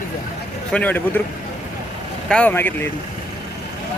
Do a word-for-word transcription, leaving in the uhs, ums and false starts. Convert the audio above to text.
सोनेवाडी बुद्रुक. काय भाव मागितले?